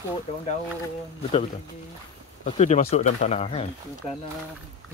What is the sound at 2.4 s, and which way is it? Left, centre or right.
Speech, left.